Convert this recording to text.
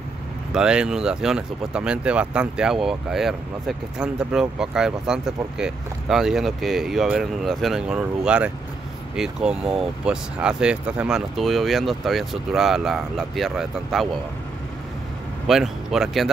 Va a haber inundaciones, supuestamente bastante agua va a caer. No sé qué tanto, pero va a caer bastante porque estaban diciendo que iba a haber inundaciones en unos lugares. Y como pues hace esta semana estuvo lloviendo, está bien saturada la tierra de tanta agua, ¿va? Bueno, por aquí anda.